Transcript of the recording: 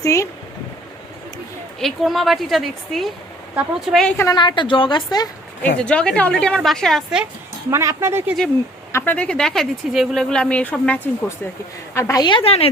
এই কোরমা বাটিটা দেখছি। তারপর হচ্ছে ভাই এখানে না একটা জগ আছে, এই যে জগ, এটা অলরেডি আমার বাসায় আছে। মানে আপনাদেরকে দেখাই দিচ্ছি যে এগুলো আমি সব ম্যাচিং করছি আর কি। আর ভাইয়া জানে।